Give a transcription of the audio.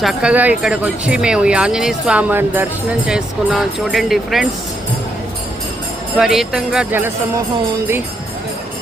చక్కగా ఇక్కడికి వచ్చి మేము ఈ ఆంజనేయ స్వామిని దర్శనం చేసుకున్నాం. చూడండి ఫ్రెండ్స్, విపరీతంగా జనసమూహం ఉంది.